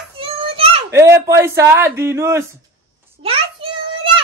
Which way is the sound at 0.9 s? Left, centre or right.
Centre.